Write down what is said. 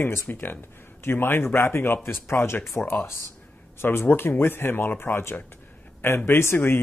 This weekend. Do you mind wrapping up this project for us? So I was working with him on a project, and basically